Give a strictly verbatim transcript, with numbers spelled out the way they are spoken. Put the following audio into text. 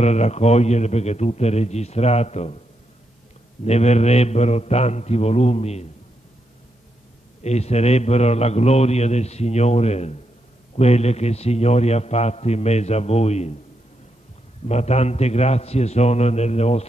A raccogliere perché tutto è registrato, ne verrebbero tanti volumi e sarebbero la gloria del Signore quelle che il Signore ha fatto in mezzo a voi. Ma tante grazie sono nelle vostre.